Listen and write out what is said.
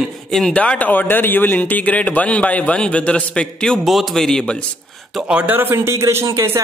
In that order you will integrate one by one with respect to both variables. तो order of integration कैसे?